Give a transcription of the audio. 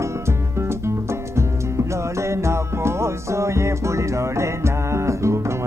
Lolena koso ye boli lolena.